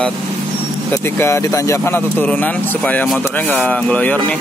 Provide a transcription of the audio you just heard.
Ketika ditanjakan atau turunan supaya motornya nggak ngeloyor nih.